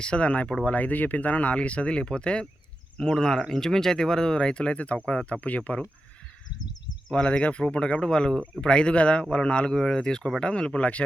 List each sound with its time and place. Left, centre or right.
0.0 s speech: left
7.1 s speech: left
9.7 s speech: centre; by 11.0 s left